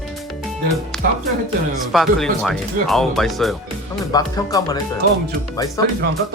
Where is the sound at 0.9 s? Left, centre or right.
Centre.